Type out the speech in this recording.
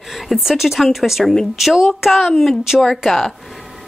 It's such a tongue twister. Majolica Majorca.